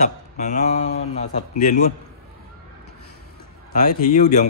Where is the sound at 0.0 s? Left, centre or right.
Left.